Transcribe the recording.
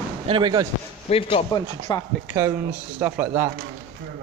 Anyway guys, we've got a bunch of traffic cones, stuff like that.